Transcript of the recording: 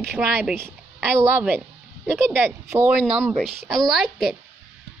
Subscribers. I love it. Look at that, 4 numbers. I like it.